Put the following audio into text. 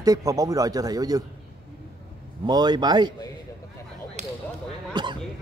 Tiếp pha bóng rồi cho thầy Giáo Dương. 17.